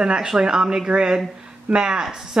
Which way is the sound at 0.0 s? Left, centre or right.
Centre.